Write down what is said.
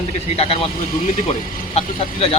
থেকে সেই টাকার মাধ্যমে দুর্নীতি করে ছাত্রছাত্রীরা।